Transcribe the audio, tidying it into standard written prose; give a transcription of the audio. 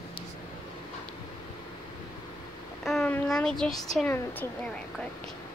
Let me just turn on the TV real quick.